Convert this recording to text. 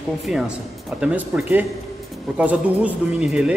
Confiança. Até mesmo porque, por causa do uso do mini relé,